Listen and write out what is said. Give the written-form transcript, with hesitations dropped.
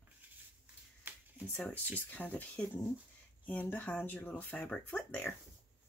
And so it's just kind of hidden in behind your little fabric flip there.